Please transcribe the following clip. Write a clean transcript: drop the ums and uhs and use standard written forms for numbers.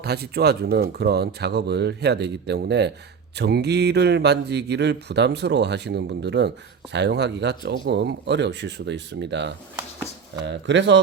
다시 쪼아주는 그런 작업을 해야 되기 때문에 전기를 만지기를 부담스러워 하시는 분들은 사용하기가 조금 어려우실 수도 있습니다. 그래서.